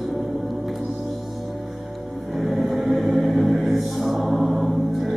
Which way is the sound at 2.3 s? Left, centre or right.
Centre.